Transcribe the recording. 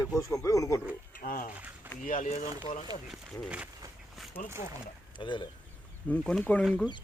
కోసుకొని పోయి వండుకుంటారు. ఇవాళ ఏది వండుకోవాలంటే అది కొనుక్కోకుండా. అదేలే. కొనుక్కోండి ఎందుకు?